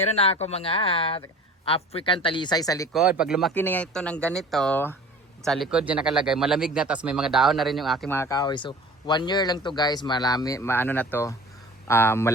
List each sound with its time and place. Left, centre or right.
0.0 s speech: centre
2.9 s speech: centre